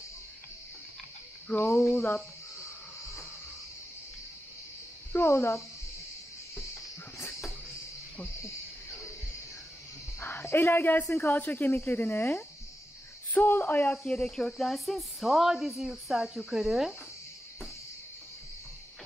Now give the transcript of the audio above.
Roll up. Roll up. Okay. Eller gelsin kalça kemiklerine. Sol ayak yere köklensin. Sağ dizi yükselt yukarı.